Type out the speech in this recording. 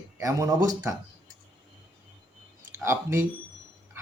এমন অবস্থা। আপনি।